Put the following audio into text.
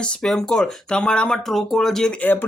Spam call તમારામાં ટ્રુકોલર જેવી app.